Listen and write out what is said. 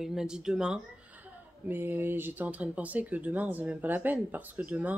Il m'a dit demain, mais j'étais en train de penser que demain, c'est même pas la peine parce que demain,